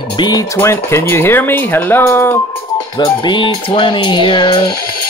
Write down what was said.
B20, can you hear me? Hello? The B20 here.